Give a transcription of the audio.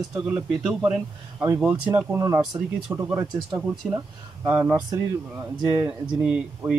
চেষ্টা করলে পেতেও পারেন। আমি বলছি না কোনো নার্সারিকে ছোট করার চেষ্টা করছি না। নার্সারির যিনি ওই